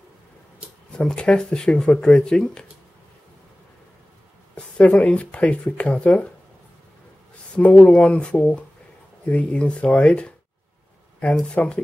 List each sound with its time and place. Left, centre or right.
0.9 s speech: centre
4.6 s speech: centre
7.5 s speech: centre